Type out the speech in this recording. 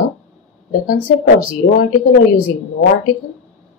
The concept of zero article or using no article.